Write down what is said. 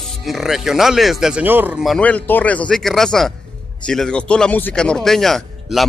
Regionales del señor Manuel Torres. Así que, raza, si les gustó la música norteña, la